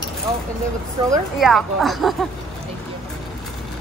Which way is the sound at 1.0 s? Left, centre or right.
Centre.